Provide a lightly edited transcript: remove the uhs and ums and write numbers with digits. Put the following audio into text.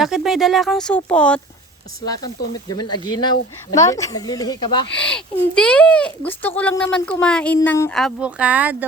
Bakit may dala kang supot? Aslakan tumit gamin aginaw. Naglilihi ka ba? Hindi! Gusto ko lang naman kumain ng avocado.